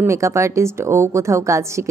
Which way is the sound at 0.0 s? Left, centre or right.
Right.